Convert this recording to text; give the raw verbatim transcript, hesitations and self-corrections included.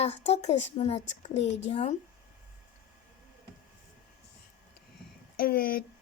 Tahta kısmına tıklayacağım. Evet.